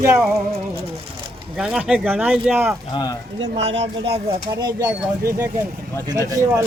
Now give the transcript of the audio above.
ઘણા ઘણા ગયા. એટલે મારા બધા વેપારી ગયા ગાંધીનગર. ગાંધીનગર. સચિવાલય.